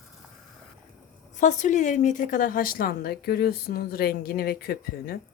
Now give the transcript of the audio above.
Fasulyelerim yeteri kadar haşlandı. Görüyorsunuz rengini ve köpüğünü.